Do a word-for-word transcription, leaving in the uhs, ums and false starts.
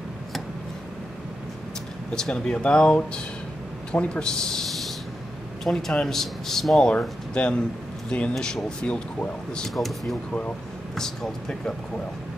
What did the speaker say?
It's gonna be about twenty percent, twenty times smaller than the initial field coil. This is called the field coil. This is called the pickup coil.